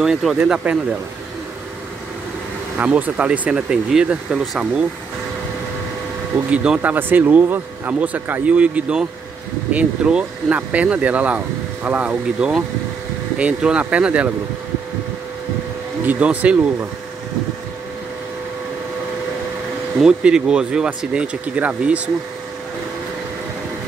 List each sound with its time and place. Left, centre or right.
0.0 s speech: centre
0.4 s speech: centre
2.8 s speech: centre
6.5 s speech: centre
16.1 s speech: centre
20.0 s speech: centre